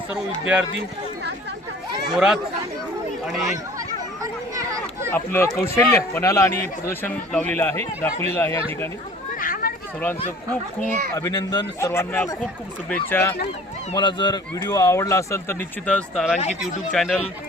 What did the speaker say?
सर्व विद्यार्थी जोरात आणि आपलं कौशल्य पणाला आणि प्रदर्शन लावलेलं आहे, दाखवलेलं आहे या ठिकाणी. सर्वांचं खूप खूप अभिनंदन, सर्वांना खूप खूप शुभेच्छा. तुम्हाला जर व्हिडिओ आवडला असेल तर निश्चितच तारांकित यूट्यूब चॅनल.